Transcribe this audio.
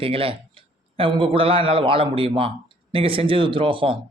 உங்கள் கூடலாம் என்னால் வாழ முடியுமா? நீங்கள் செஞ்சது துரோகம்.